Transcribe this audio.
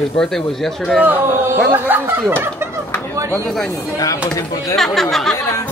His birthday was yesterday. ¿Cuántos años, tío? ¿Cuántos años? Ah, pues sin portero.